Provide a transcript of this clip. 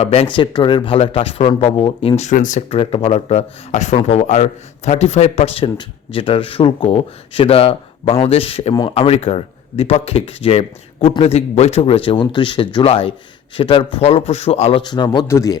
Bank সেক্টরের ভালো একটা আস্ফলন পাবো, ইন্স্যুরেন্স সেক্টরের একটা ভালো একটা আস্ফলন পাবো। আর 35% যেটার শুল্ক, সেটা বাংলাদেশ এবং আমেরিকার দ্বিপাক্ষিক যে কূটনৈতিক বৈঠক রয়েছে 29শে জুলাই, সেটার ফলপ্রসূ আলোচনার মধ্য দিয়ে।